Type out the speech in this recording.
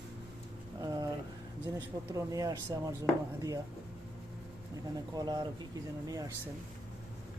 জিনিসপত্র নিয়ে আসছে আমার জন্য হাদিয়া। এখানে কলা আর কি কি যেন নিয়ে আসছেন।